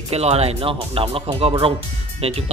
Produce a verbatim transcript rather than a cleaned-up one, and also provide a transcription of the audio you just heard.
Cái loa này nó hoạt động nó không có rung nên chúng ta.